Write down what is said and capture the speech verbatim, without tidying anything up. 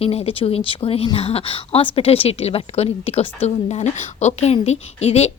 నేనైతే చూయించుకొని నా హాస్పిటల్ చీటీలు పట్టుకొని ఇంటికి వస్తూ ఉన్నాను. ఓకే అండి, ఇదే.